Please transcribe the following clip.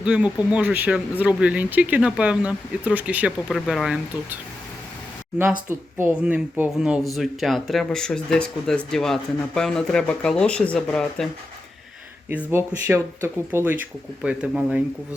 Йому поможу, ще зроблю лінтіки, напевно, і трошки ще поприбираємо тут. У нас тут повним-повно взуття. Треба щось десь кудись дівати. Напевно, треба калоші забрати. І збоку ще от таку поличку купити маленьку.